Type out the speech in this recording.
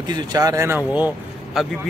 जो चार है ना वो अभी भी।